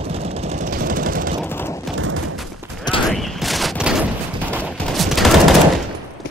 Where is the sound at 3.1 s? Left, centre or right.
Centre.